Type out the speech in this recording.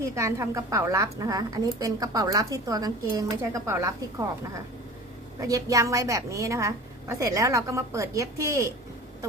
ธีการทำกระเป๋าลับนะคะ อันนี้เป็นกระเป๋าลับที่ตัวกางเกง ไม่ใช่กระเป๋าลับที่ขอบนะคะ ก็เย็บย้ำไว้แบบนี้นะคะพอเสร็จแล้วเราก็มาเปิดเย็บที่